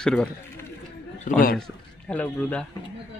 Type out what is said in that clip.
শুরু কর। শুরু কর। হ্যালো ব্রুদা।